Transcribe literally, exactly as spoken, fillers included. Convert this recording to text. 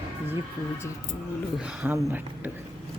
ఈ పూజ పూలు అన్నట్టు.